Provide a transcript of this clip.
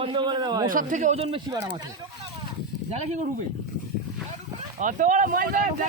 মশার থেকে ওজন বেশি বাড়া মাছের। জালে কি করে ঢুকবে? অত বড় মাছ।